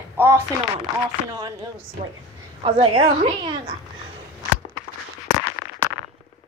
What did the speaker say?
Off and on, off and on. It was like, I was like, oh man.